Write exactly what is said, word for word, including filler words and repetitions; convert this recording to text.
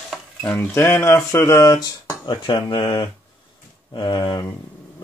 And then after that, I can uh, um,